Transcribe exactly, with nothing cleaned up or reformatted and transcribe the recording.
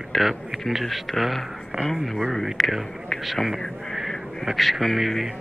Up, we can just, uh, I don't know where we'd go. We'd go somewhere. Mexico maybe.